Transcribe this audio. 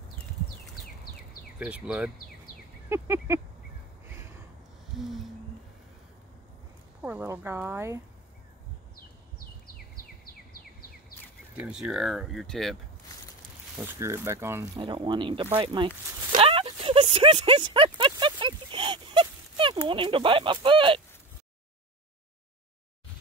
Fish blood. Poor little guy. Give me your arrow, your tip. Let's screw it back on. I don't want him to bite my... Ah! I don't want him to bite my foot.